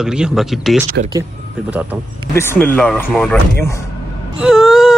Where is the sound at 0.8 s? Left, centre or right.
Right.